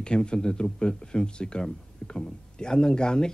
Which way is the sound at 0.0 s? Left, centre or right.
Centre.